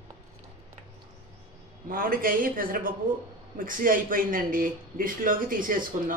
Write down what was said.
మామిడికాయ పెసరపప్పు మిక్సీ అయిపోయిందండి. డిష్లోకి తీసేసుకుందాం.